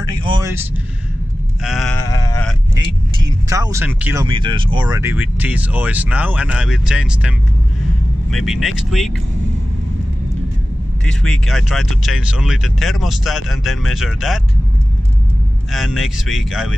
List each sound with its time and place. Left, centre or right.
0.1 s vehicle: centre
1.6 s speech: centre
2.0 s sheep: left
3.4 s speech: centre
11.1 s speech: centre
15.7 s speech: centre